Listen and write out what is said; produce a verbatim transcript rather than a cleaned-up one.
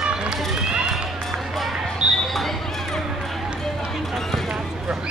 I think that's the last.